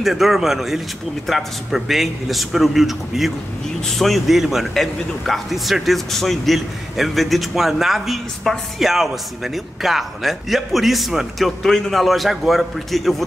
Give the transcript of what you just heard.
Vendedor, mano, ele, tipo, me trata super bem, ele é super humilde comigo. E o sonho dele, mano, é me vender um carro. Tenho certeza que o sonho dele é me vender, tipo, uma nave espacial, assim, não é nem um carro, né? E é por isso, mano, que eu tô indo na loja agora, porque eu vou